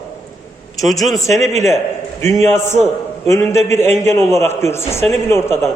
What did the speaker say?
Çocuğun seni bile dünyası önünde bir engel olarak görürse seni bile ortadan